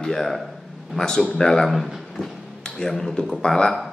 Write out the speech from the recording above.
Dia masuk dalam, ya, menutup kepala.